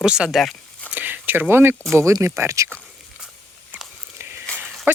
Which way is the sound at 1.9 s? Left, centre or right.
Right.